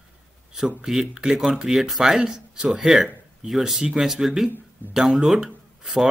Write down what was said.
So click on create files. So here your sequence will be download for.